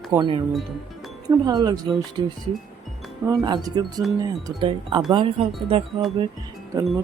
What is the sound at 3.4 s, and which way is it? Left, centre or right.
Speech, centre.